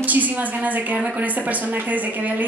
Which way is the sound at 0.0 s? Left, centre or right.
Right.